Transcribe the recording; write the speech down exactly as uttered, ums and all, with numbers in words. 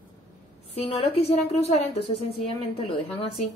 Si no lo quisieran cruzar, entonces sencillamente lo dejan así.